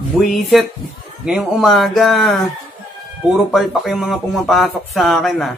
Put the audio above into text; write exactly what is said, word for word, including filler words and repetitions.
Buisit, ngayong umaga, puro palpak yung mga pumapasok sa akin ah.